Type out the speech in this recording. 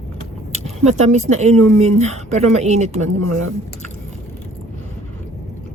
Matamis na inumin, pero mainit man, mga love.